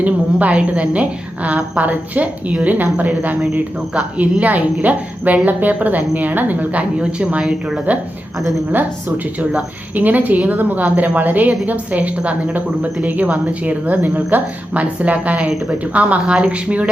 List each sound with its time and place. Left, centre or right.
0.0 s a woman's voice: right